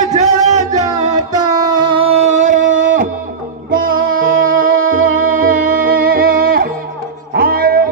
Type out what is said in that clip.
जाता।